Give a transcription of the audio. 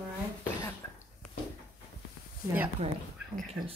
Right? Yeah, great. Thank you.